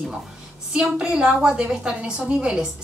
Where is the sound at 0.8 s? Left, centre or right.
Centre.